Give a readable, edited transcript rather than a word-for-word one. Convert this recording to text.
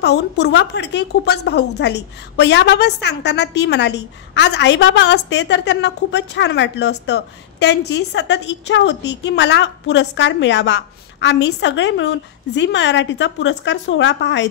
पाहून पूर्वा फडके खूपच भावूक झाली व याबाबत सांगताना ती म्हणाली, आज आईबाबा असते तर त्यांना खूपच छान वाटलं असतं. त्यांची सतत इच्छा होती की मला पुरस्कार मिळावा. आम्ही सगळे मिळून झी मराठीचा पुरस्कार सोहळा पाहायचो.